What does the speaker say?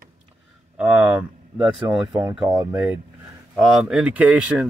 That's the only phone call I've made. Indications.